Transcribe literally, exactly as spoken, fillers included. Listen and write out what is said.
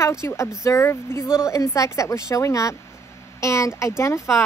How to observe these little insects that were showing up and identify.